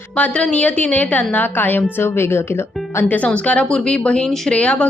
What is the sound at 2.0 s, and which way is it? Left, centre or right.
Speech, left.